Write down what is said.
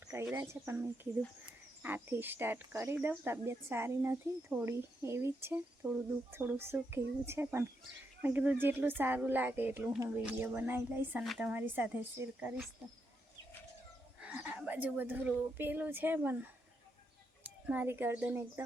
કર્યા છે, પણ મેં કીધું આથી સ્ટાર્ટ કરી દઉં. તબિયત સારી નથી, થોડી એવી જ છે, થોડું દુઃખ થોડું સુખ એવું છે, પણ મેં કીધું જેટલું સારું લાગે એટલું હું વિડીયો બનાવી લઈશ અને તમારી સાથે શેર કરીશ. તો આ બાજુ બધું રોપેલું છે, પણ મારી ગરદન એકદમ.